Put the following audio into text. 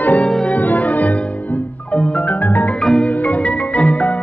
(no speech)